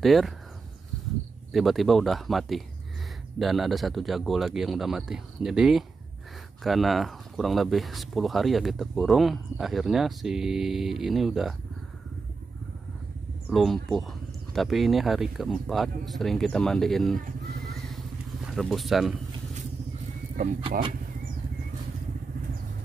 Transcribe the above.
Tiba-tiba udah mati, dan ada satu jago lagi yang udah mati. Jadi karena kurang lebih 10 hari ya kita kurung, akhirnya si ini udah lumpuh. Tapi ini hari keempat, sering kita mandiin rebusan rempah.